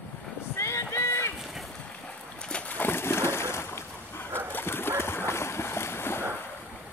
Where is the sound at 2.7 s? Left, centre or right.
Left.